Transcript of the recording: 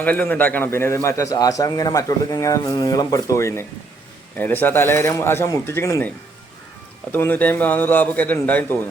കല്ലൊന്നും ഉണ്ടാക്കണം. പിന്നെ ഇത് മറ്റേ ആശാൻ ഇങ്ങനെ മറ്റോടത്തേക്ക് ഇങ്ങനെ നീളം പെടുത്തു പോയിന്ന്. ഏകദേശം ആ തല വരെ ആശാൻ മുട്ടിച്ചിക്കണെന്നേ. 100 350 400 താപ്പൊക്കെ ഉണ്ടായി തോന്നുന്നു.